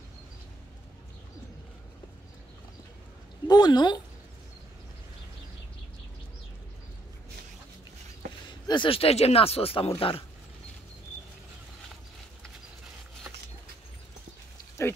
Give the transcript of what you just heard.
Bun, nu? Să ștergem nasul ăsta murdar. Uite.